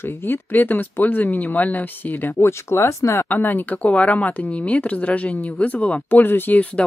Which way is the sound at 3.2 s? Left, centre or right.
Left.